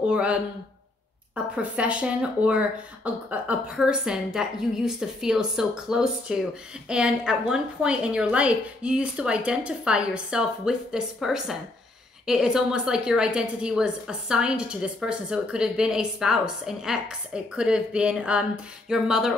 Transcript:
or a profession or a person that you used to feel so close to. And at one point in your life, you used to identify yourself with this person. It's almost like your identity was assigned to this person. So it could have been a spouse, an ex. It could have been your mother.